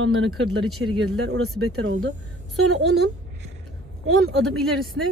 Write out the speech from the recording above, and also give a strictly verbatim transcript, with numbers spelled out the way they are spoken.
Camlarını kırdılar, içeri girdiler. Orası beter oldu. Sonra onun on adım ilerisine.